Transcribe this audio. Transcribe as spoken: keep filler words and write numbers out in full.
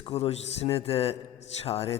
Psikolojisine de çare.